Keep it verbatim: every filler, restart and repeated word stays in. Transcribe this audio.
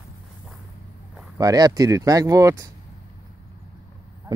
Várj, Aptitude megvolt.